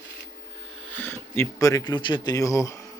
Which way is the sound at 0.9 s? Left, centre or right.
Left.